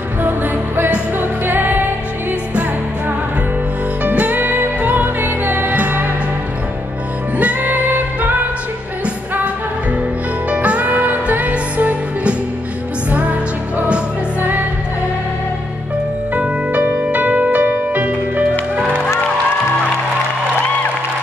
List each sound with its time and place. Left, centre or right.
1.4 s music: right
4.0 s music: right
7.3 s music: right
10.5 s music: right
16.3 s music: right